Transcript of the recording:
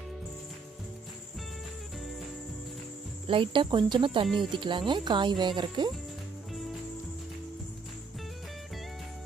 லைட்டாக கொஞ்சமாக தண்ணி ஊற்றிக்கலாங்க காய் வேகறக்கு.